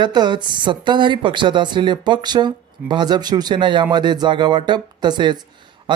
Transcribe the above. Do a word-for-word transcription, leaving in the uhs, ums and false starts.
त्यातच सत्ताधारी पक्षात असलेले पक्ष भाजप, शिवसेना यामध्ये जागा वाटप तसेच.